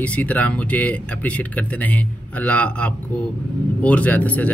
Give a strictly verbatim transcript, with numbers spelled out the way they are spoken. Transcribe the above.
इसी तरह मुझे अप्रिशिएट करते रहें। अल्लाह आपको और ज़्यादा से।